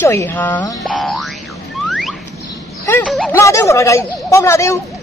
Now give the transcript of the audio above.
ကြော်ရီဟာဟဲ့မလာသေးဘူးတော့ဒါကြီးပေါ်မလာသေးဘူး။